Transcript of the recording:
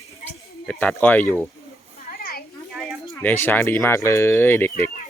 ไปตัดอ้อยอยู่ เลี้ยงช้างดีมากเลยเด็กๆ